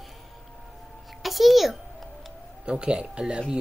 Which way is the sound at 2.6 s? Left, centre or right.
Centre.